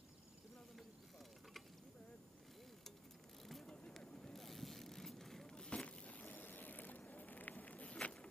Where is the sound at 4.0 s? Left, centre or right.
Centre.